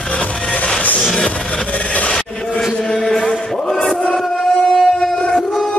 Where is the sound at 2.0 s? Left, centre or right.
Left.